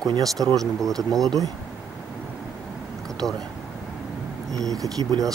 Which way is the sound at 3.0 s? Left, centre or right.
Centre.